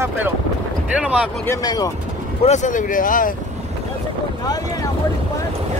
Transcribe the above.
Pero mira nomás con quién vengo. Pura celebridad. No sé con nadie, amor y paz.